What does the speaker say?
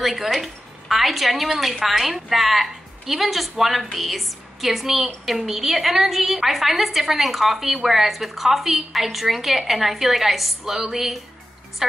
Really good. I genuinely find that even just one of these gives me immediate energy. I find this different than coffee, whereas with coffee, I drink it and I feel like I slowly start